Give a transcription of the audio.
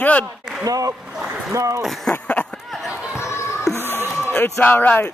Good. No. No. It's all right.